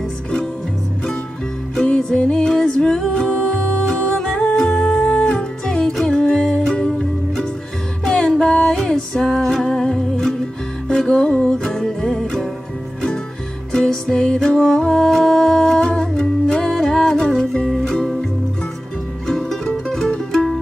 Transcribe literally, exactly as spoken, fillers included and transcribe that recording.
Skin. He's in his room and taking rest, and by his side a golden dagger to slay the one that I love best.